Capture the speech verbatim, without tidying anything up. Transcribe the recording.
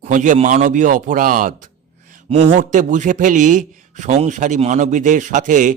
খোঁজে মানবীয় অপরাধ। মুহূর্তে বুঝে ফেলি সংসারী মানবীদের সাথে।